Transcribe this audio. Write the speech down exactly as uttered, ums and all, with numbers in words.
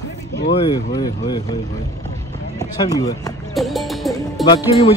ओए होए होए होए होए, अच्छा व्यू है। बाकी अभी मुझे।